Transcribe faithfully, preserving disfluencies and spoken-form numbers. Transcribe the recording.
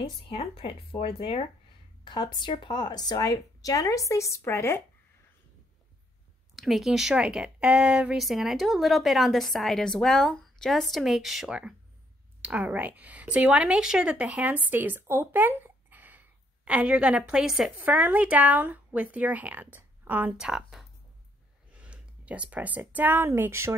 Nice handprint for their Cubster paws. So I generously spread it, making sure I get every single, and I do a little bit on the side as well, just to make sure. All right, so you wanna make sure that the hand stays open, and you're gonna place it firmly down with your hand on top. Just press it down, make sure